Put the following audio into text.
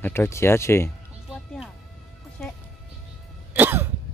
Cho chia chị.